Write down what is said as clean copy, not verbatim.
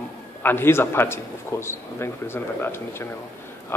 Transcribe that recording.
And he's a party, of course, being represented by the Attorney General.